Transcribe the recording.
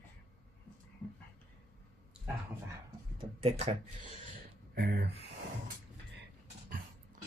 Ah, on va peut-être.